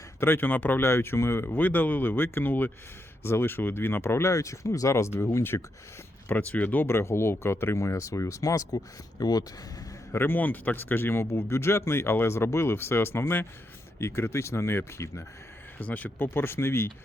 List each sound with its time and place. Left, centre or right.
0.2 s speech: left
0.8 s speech: left
10.1 s speech: left
15.8 s speech: centre